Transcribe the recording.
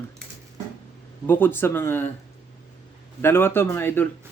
Bukod sa mga dalawa to, mga idol.